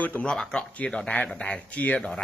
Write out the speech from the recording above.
ទម្លាប់អាក្រក់ជាដដែលដដែលជាដ